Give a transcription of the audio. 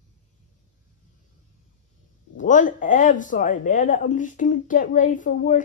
Whatever, sorry, man. I'm just gonna get ready for work.